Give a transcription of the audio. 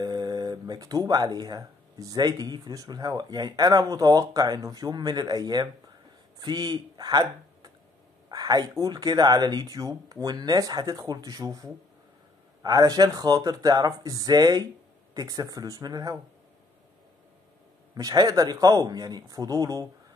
مكتوب عليها إزاي تجيب فلوس من الهواء. يعني أنا متوقع انه في يوم من الأيام في حد هيقول كده على اليوتيوب والناس هتدخل تشوفه علشان خاطر تعرف إزاي تكسب فلوس من الهوا. مش هيقدر يقاوم يعني فضوله.